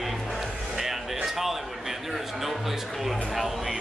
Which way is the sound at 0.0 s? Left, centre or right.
Centre.